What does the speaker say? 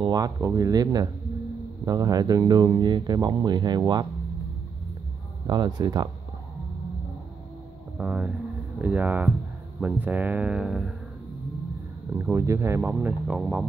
Của Philips nè, nó có thể tương đương với cái bóng 12W, đó là sự thật. Rồi bây giờ mình khui trước hai bóng này, còn bóng.